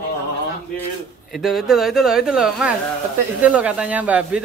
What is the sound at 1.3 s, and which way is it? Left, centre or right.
Speech, centre.